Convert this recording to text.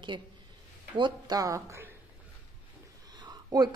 Вот так. Ой,